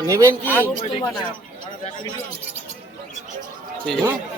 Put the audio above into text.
নেবেন কি? ঠিক আছে।